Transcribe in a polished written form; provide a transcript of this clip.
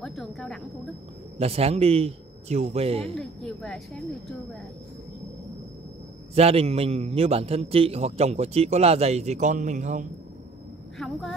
Ở trường cao đẳng Thủ Đức. Là sáng đi chiều về. Sáng đi chiều về, sáng đi trưa về. Gia đình mình như bản thân chị hoặc chồng của chị có la dày gì con mình không? Không có.